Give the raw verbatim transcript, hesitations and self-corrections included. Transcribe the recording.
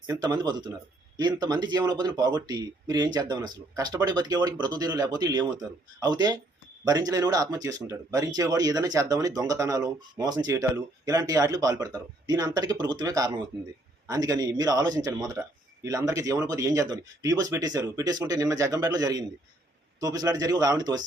ఇంతమంది బతుకుతున్నారు. ఇంతమంది జీవనోపాధిని పోగొట్టి మీరు ఏం చేద్దామని అసలు? కష్టపడి బతికేవాడికి బ్రతుకు తెరువు లేకపోతే వీళ్ళు ఏమవుతారు? అవుతే భరించలేనివాడు ఆత్మహత్య చేసుకుంటాడు. భరించేవాడు ఏదైనా చేద్దామని దొంగతనాలు, మోసం చేయటాలు ఇలాంటి వాటికి పాల్పడతారు. దీని అంతటికీ ప్రభుత్వమే కారణమవుతుంది. అందుకని మీరు ఆలోచించండి మొదట, వీళ్ళందరికీ జీవనోపాధి ఏం చేద్దామని. ఫ్రీ బస్ పెట్టేశారు. పెట్టేసుకుంటే నిన్న జగ్గంపేటలో జరిగింది, తోపిసలాట జరిగి ఒక ఆవిడని తోసేశారు.